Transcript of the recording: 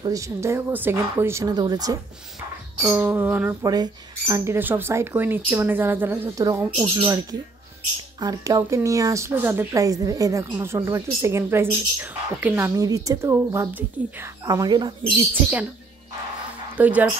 Position. যাই হোক, ও second পজিশনে দৌড়েছে। তো আনার পরে আন্টিরা সব সাইড করে নিচ্ছে, মানে যারা যারা যত রকম উঠলো আর কি, আর কাউকে নিয়ে আসলো যাদের প্রাইজ দেবে। এই দেখো আমার সন্টু পাখি সেকেন্ড প্রাইজ উঠেছে, ওকে নামিয়ে দিচ্ছে। তো ও ভাবছে কি আমাকে নামিয়ে দিচ্ছে কেন। তো ওই যারা।